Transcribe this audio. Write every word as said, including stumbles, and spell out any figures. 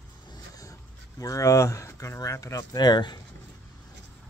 We're uh, gonna wrap it up there.